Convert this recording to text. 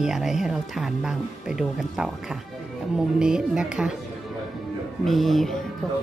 มีอะไรให้เราทานบ้างไปดูกันต่อค่ะ มุมนี้นะคะ มีพวก